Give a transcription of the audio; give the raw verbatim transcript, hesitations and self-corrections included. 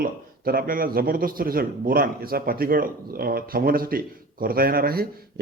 तर आपल्याला जबरदस्त रिझल्ट बोरान याचा पातीगळ थांबवण्यासाठी करता येणार आहे.